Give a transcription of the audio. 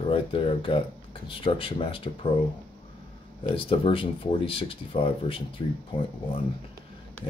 Right there, I've got Construction Master Pro. It's the version 4065, version 3.1.